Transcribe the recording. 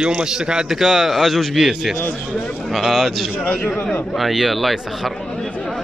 اليوم شتك عندك جوج بياسات. هاد جوج. هيا الله يسخر.